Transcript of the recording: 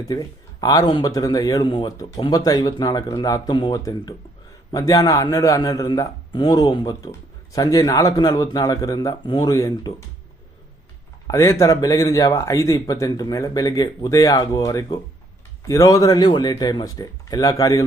6:09ರಿಂದ 7:30, 9:54ರಿಂದ 10:38, ಮಧ್ಯಾಹ್ನ 12:12ರಿಂದ 3:09, ಸಂಜೆ 4:44ರಿಂದ 3:08. ಅದೇ ಥರ ಬೆಳಗಿನ ಜಾವ 5:28 ಮೇಲೆ ಬೆಳಗ್ಗೆ ಉದಯ ಆಗುವವರೆಗೂ ಇರೋದರಲ್ಲಿ ಒಳ್ಳೆಯ ಟೈಮ್ ಅಷ್ಟೇ. ಎಲ್ಲ ಕಾರ್ಯಗಳು.